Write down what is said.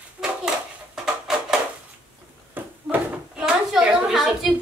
Okay. You want to show them how to